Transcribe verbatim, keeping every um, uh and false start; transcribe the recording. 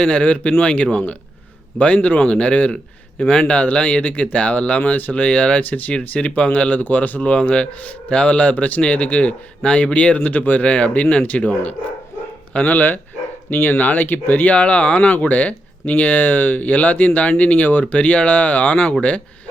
நிறைய பேர் பின்வாங்கிடுவாங்க, பயந்துருவாங்க. நிறைய பேர் வேண்டாம், அதெல்லாம் எதுக்கு, தேவையில்லாமல் சொல்ல யாராவது சிரிச்சு சிரிப்பாங்க அல்லது குறை சொல்லுவாங்க, தேவையில்லாத பிரச்சனை எதுக்கு, நான் இப்படியே இருந்துட்டு போயிடுறேன் அப்படின்னு நினச்சிடுவாங்க. அதனால் நீங்கள் நாளைக்கு பெரிய ஆளாக ஆனால் கூட, நீங்கள் எல்லாத்தையும் தாண்டி நீங்கள் ஒரு பெரிய ஆளாக ஆனால் கூட.